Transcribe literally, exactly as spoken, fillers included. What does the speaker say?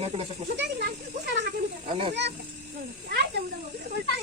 একটু।